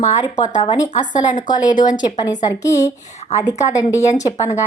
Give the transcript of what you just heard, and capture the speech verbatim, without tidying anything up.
మారిపోతావని అస్సలు అనుకోలేదు అని చెప్పనేసరికి, అది కాదండి అని చెప్పాను.